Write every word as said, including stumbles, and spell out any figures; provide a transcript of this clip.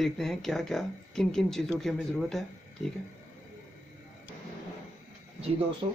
देखते हैं क्या क्या किन किन चीज़ों की हमें ज़रूरत है। ठीक है जी दोस्तों।